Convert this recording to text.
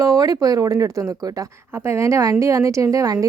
ഓടിപ്പോയി റോഡിന്റെ അടുത്ത് നിൽക്കും കേട്ടോ. അപ്പോൾ ഇവന്റെ വണ്ടി വന്നിട്ടുണ്ട്. വണ്ടി.